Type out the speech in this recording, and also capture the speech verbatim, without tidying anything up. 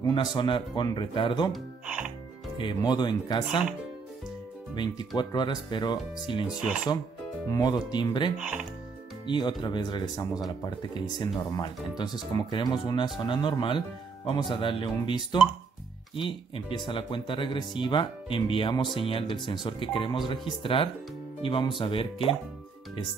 Una zona con retardo, eh, modo en casa, veinticuatro horas pero silencioso, modo timbre, y otra vez regresamos a la parte que dice normal. Entonces, como queremos una zona normal, vamos a darle un visto y empieza la cuenta regresiva. Enviamos señal del sensor que queremos registrar y vamos a ver que